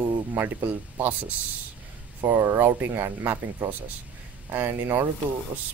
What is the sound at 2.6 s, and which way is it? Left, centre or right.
Speech, right.